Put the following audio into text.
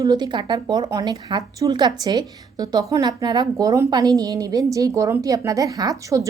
লতি কাটার পর অনেক হাত চুলকাচ্ছে, তো তখন আপনারা গরম পানি নিয়ে নেবেন, যেই গরমটি আপনাদের হাত সহ্য।